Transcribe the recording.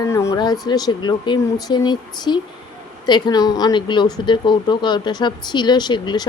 নোংরা হয়েছিল সেগুলোকেই মুছে নিচ্ছি। তো এখানে অনেকগুলো ওষুধের কৌটো কৌটো সব ছিল, সেগুলো।